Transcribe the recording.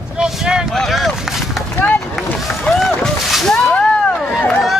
Go, Derek. Good.